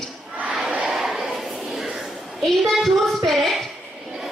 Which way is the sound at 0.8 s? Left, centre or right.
Centre.